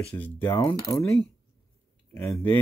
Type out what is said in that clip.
This is down only, and then